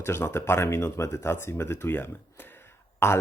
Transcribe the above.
Chociaż na te parę minut medytacji medytujemy.